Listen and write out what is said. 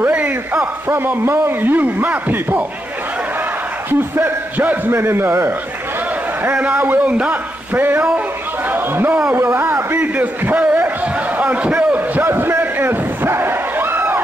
Raised up from among you, my people, to set judgment in the earth. And I will not fail, nor will I be discouraged until judgment is set.